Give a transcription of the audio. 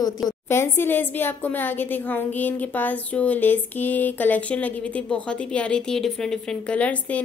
होती है। Fancy less भी आपको मैं आगे दिखाऊंगी। इनके पास जो लेस की कलेक्शन लगी हुई थी बहुत ही प्यारी थी, different different colours थे।